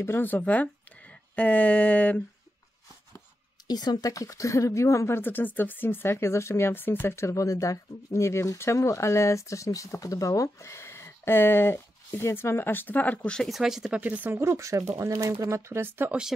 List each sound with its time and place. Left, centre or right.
0.0 s speech: left
4.0 s speech: left
6.7 s speech: left
7.2 s speech: left
13.5 s speech: centre
13.9 s speech: right
14.4 s speech: right